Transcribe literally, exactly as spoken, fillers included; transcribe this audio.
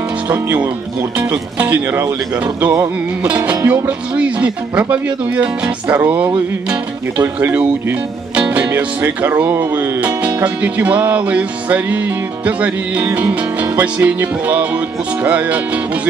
Что и удмурт, то генерал Легардон. И образ жизни проповедуя здоровый, не только люди, но и местные коровы, как дети малые с зари до зари, в бассейне плавают, пуская пузыри.